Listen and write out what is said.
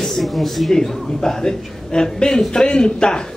Consiglieri, mi pare, ben 30.